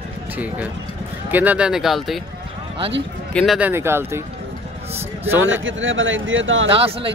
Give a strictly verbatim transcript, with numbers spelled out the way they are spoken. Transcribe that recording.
ठीक है। कितने दिन निकालती? हाँ जी। कितने दिन निकालती? सोने कितने बनाई है? दस।